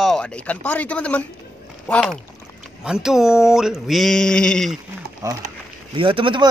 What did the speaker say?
Wow, ada ikan pari teman-teman. Wow, mantul. Wih. Lihat teman-teman.